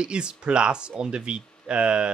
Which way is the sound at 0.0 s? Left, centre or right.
Right.